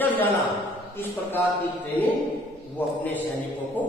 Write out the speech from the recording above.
चढ़ जाना, इस प्रकार की ट्रेनिंग वो अपने सैनिकों को।